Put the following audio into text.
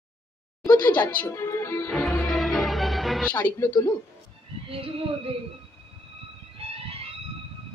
কোথায় যাচ্ছ? শাড়িগুলো তোলো। মেজো বৌদি।